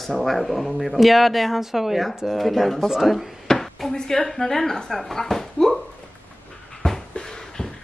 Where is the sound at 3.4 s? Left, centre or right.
Centre.